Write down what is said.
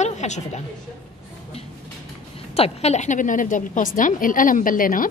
حنشوف الآن. طيب هلا إحنا بدنا نبدا بال post dam. القلم بليناه.